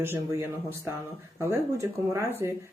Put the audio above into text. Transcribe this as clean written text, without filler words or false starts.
Режим воєнного стану, але в будь-якому разі.